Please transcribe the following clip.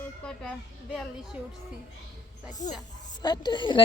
কয়টা? 42-এ উঠছি, 4টা।